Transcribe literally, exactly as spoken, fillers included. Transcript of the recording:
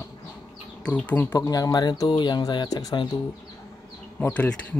Berhubung boxnya kemarin itu yang saya cek sound itu model.